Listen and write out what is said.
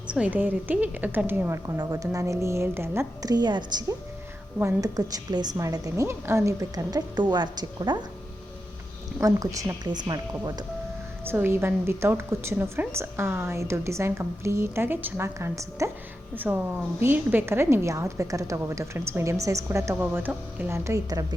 So ಇದೇ ರೀತಿ continue ಮಾಡ್ಕೊಂಡು ಹೋಗೋದು. ನಾನಿಲ್ಲಿ ಹೇಳ್ದೆ ಅಲ್ಲ, 3 ಆರ್ಚಿಗೆ ಒಂದು ಕುಚ್ಚು ಪ್ಲೇಸ್ ಮಾಡಿದ್ದೀನಿ. ನೀವು ಬೇಕಂದರೆ 2 ಆರ್ಚಿಗೆ ಕೂಡ ಒಂದು ಕುಚ್ಚನ್ನ ಪ್ಲೇಸ್ ಮಾಡ್ಕೋಬೋದು. So even without ಕುಚ್ಚನ್ನು friends, ಇದು ಡಿಸೈನ್ ಕಂಪ್ಲೀಟಾಗಿ ಚೆನ್ನಾಗಿ ಕಾಣಿಸುತ್ತೆ. ಸೊ ಬೀಡ್ ಬೇಕಾದ್ರೆ ನೀವು ಯಾವ್ದು ಬೇಕಾದ್ರೂ ತೊಗೋಬೋದು friends. Medium size ಕೂಡ ತೊಗೋಬೋದು, ಇಲ್ಲಾಂದರೆ ಈ ಥರ.